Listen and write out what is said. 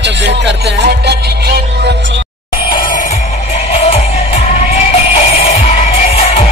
तो वेट करते हैं।